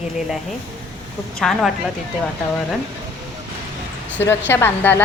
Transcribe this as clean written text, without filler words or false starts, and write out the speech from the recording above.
गेलेलं आहे. खूप छान वाटलं तिथे वातावरण. सुरक्षा बांधाला.